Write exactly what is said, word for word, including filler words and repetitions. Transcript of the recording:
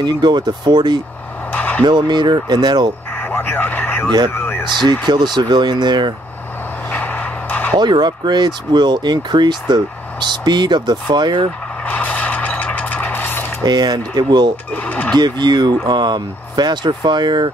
You can go with the forty millimeter, and that'll Watch out, yep, see, kill the civilian there. All your upgrades will increase the speed of the fire, and it will give you um, faster fire.